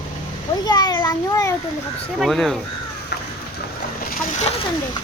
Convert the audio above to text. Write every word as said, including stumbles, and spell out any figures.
ഒരു അഞ്ഞൂറായിട്ടുള്ളൂ സബ്സ്ക്രൈബ്. ഓന്. സബ്സ്ക്രൈബ് ഉണ്ട്.